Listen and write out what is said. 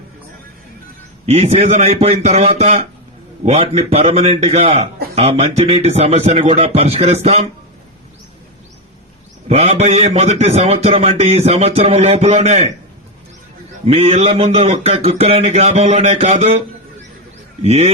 ఈ సీజన్ అయిపోయిన తర్వాత వాటిని పర్మనెంట్ గా ఆ మంచినీటి సమస్యను కూడా పరిష్కరిస్తాం. రాబోయే మొదటి సంవత్సరం అంటే ఈ సంవత్సరం లోపులోనే మీ ఇళ్ల ముందు ఒక్క కుక్కరేణి గ్రామంలోనే కాదు, ఏ